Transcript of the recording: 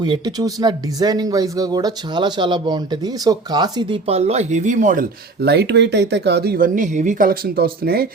ఎటు చూసినా designing wise గా కూడా చాలా చాలా బాగుంటది. So Kashi దీపాల్లో heavy model, light weight అయితే కాదు, ఇవన్నీ హెవీ కలెక్షన్తో వస్తున్నాయి.